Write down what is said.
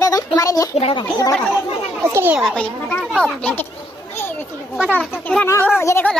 हो तुम, तुम्हारे लिए ये बड़ों का है, ये बड़ों का है, उसके लिए होगा कोई नहीं। ओ ब्लैंकेट कौन सा वाला? पूरा नया। ओ ये देखो।